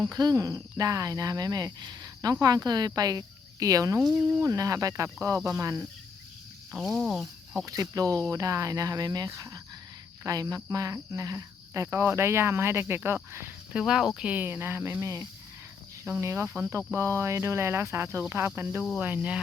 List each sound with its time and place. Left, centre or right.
0.0 s speech: right
6.7 s speech: centre
7.6 s speech: right
13.7 s speech: centre
14.4 s speech: right
15.0 s speech: right
16.2 s speech: right